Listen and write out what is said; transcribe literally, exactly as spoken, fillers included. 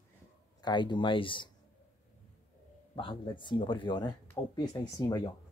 Caído mais barranco lá de cima, pode ver, ó, né? Olha o peixe lá em cima aí, ó.